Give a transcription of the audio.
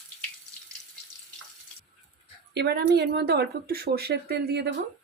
এবার আমি এর মধ্যে অল্প একটু সর্ষের তেল দিয়ে দেবো।